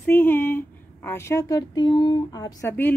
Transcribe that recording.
हैं? आशा करती हूँ आप सभी।